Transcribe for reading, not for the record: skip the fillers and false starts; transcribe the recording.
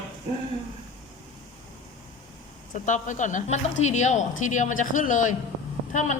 Stop ไว้ก่อนนะ มันต้องทีเดียว ทีเดียวมันจะขึ้นเลย ถ้ามัน